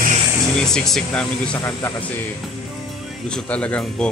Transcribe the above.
Sinisiksik namin doon sa kanta kasi gusto talagang.